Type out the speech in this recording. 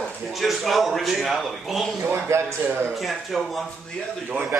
It's just no originality. Going back to You can't tell one from the other. Going back.